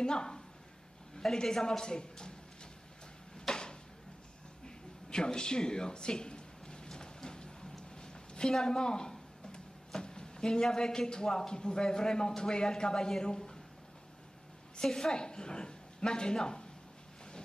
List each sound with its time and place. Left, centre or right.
0.0 s a woman's voice: centre
3.3 s a sound: centre
14.8 s a woman's voice: centre